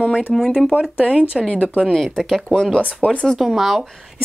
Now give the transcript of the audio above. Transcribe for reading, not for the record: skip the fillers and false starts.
Momento muito importante ali do planeta, que é quando as forças do mal